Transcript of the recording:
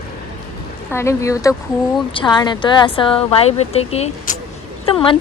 आणि व्ह्यू तर खूप छान येतोय, असं वाईब येते की एकदम मन.